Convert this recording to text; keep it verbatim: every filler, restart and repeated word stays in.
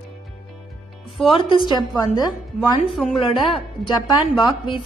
Fourth step வந்து once உங்களோட Japan work visa.